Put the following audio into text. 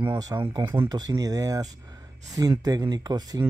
A un conjunto sin ideas, sin técnicos, sin